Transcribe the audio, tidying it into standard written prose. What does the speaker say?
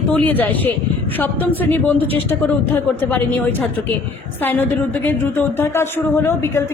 তলিয়ে যায় সে। সপ্তম শ্রেণীর বন্ধু চেষ্টা করে উদ্ধার করতে পারেনি ওই ছাত্রকে। স্থানীয়দের উদ্যোগে দ্রুত উদ্ধার কাজ শুরু হলেও বিকেল।